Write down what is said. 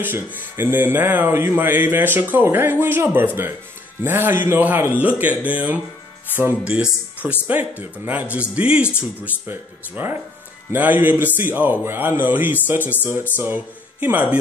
And then now you might even ask your coworker, hey, when's your birthday? Now you know how to look at them from this perspective and not just these two perspectives, right? Now you're able to see, oh, well, I know he's such and such, so he might be